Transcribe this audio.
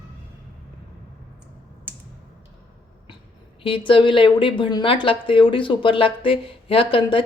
ही चवीला एवढी भन्नाट लागते, एवढी सुपर लागते. ह्या कंदा.